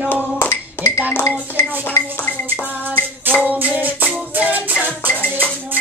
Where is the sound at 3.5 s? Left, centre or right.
Right.